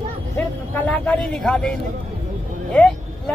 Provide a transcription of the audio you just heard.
फिर कलाकारी दिखा दे। ये।